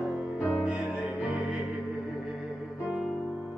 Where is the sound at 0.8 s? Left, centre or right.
Left.